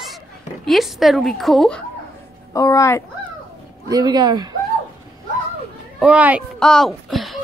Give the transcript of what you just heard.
Yes, that'll be cool. Alright, there we go. Alright.